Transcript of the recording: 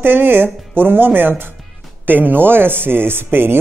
Ateliê por um momento. Terminou esse período.